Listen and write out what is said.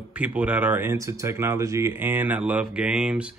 People that are into technology and that love games.